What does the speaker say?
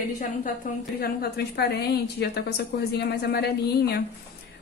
Ele já não tá transparente, já tá com essa corzinha mais amarelinha.